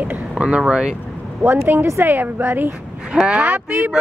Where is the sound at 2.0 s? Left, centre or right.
Right.